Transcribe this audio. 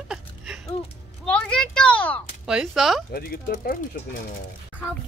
맛있어. 맛있어? 야, 이게 떨 빨고 있었구나, 너.